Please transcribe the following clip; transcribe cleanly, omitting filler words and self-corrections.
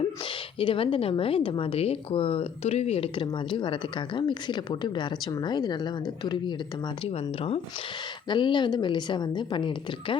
இதை வந்து நம்ம இந்த மாதிரி துருவி எடுக்கிற மாதிரி வரதுக்காக மிக்சியில் போட்டு இப்படி அரைச்சோம்னா இது நல்லா வந்து துருவி எடுத்த மாதிரி வந்துடும். நல்லா வந்து மெல்லிசாக வந்து பண்ணி எடுத்திருக்கேன்.